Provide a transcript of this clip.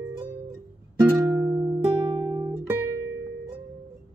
(no speech)